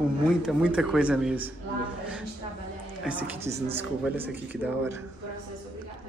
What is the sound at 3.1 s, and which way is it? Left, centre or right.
Speech, centre.